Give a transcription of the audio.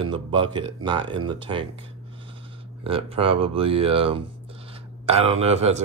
In the bucket, not in the tank. That probably, I don't know if that's a